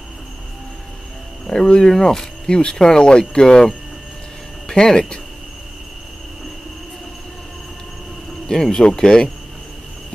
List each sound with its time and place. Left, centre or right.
1.5 s speech: left
4.6 s speech: centre
8.5 s speech: centre